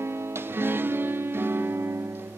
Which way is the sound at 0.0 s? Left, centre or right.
Right.